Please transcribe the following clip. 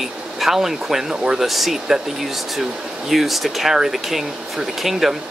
Palanquin, or the seat that they used to use to carry the king through the kingdom.